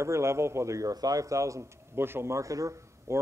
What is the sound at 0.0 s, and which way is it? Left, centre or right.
Speech, right.